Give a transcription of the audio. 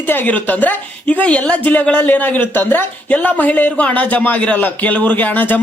ಆಗಿರುತ್ತೆ ಅಂದ್ರೆ, ಈಗ ಎಲ್ಲ ಜಿಲ್ಲೆಗಳಲ್ಲಿ ಏನಾಗಿರುತ್ತೆ ಅಂದ್ರೆ, ಎಲ್ಲ ಮಹಿಳೆಯರಿಗೂ ಹಣ ಜಮಾ ಆಗಿರಲ್ಲ. ಕೆಲವರಿಗೆ ಹಣ ಜಮಾ.